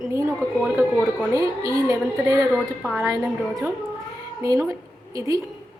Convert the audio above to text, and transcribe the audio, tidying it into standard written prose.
నేను ఒక కోరిక కోరుకొని ఈ 11th day రోజు పారాయణం రోజు నేను ఇది.